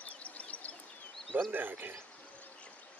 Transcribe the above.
बंद है आंखें।